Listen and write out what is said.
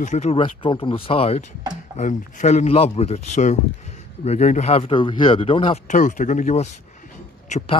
This little restaurant on the side and fell in love with it, so we're going to have it over here. They don't have toast, they're going to give us chapati.